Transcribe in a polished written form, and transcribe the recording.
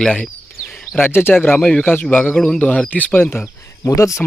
आहे. राज्याच्या ग्रामविकास विभागाकडून 2030पर्यंत मुदत.